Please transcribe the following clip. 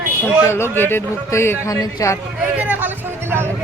তো চলো, গেটে ঢুকতেই এখানে চাট।